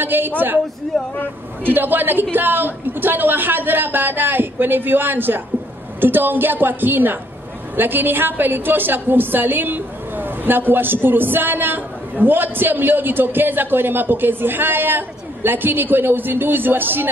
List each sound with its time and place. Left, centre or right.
0.0 s a woman's voice: right
0.9 s speech: centre
1.6 s a woman's voice: right